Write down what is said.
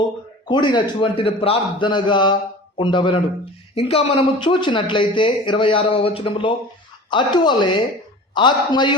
కూడినటువంటి ప్రార్థనగా ఉండవలెను. ఇంకా మనము చూచినట్లయితే 26వ వచనములో, అటువలే ఆత్మయు.